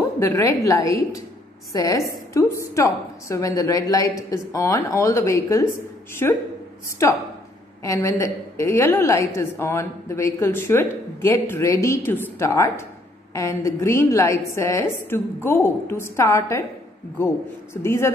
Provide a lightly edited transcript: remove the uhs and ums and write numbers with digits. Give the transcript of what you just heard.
The red light says to stop. So when the red light is on, all the vehicles should stop. And when the yellow light is on, the vehicle should get ready to start. And the green light says to go, to start and go. So these are